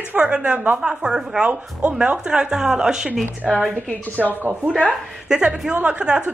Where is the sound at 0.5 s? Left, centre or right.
Right.